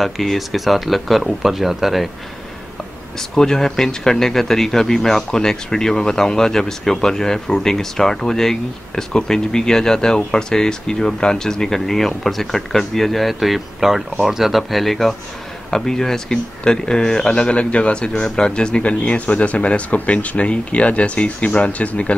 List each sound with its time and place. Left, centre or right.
0.0 s speech: centre
3.2 s a man's voice: centre; by 22.1 s left